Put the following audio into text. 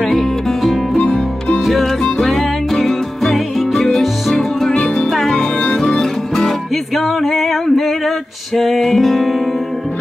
Just when you think you're sure you find he's gone and made a change.